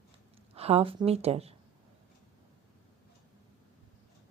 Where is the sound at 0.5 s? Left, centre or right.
Centre.